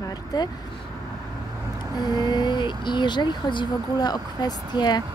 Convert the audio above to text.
Warty. I jeżeli chodzi w ogóle o kwestię